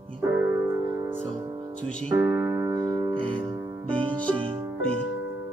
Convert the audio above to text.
Yeah. So 2G and D, G, B.